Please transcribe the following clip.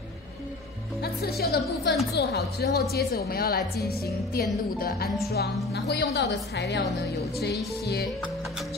那刺绣的部分做好之后，接着我们要来进行电路的安装。那会用到的材料呢，有这一些。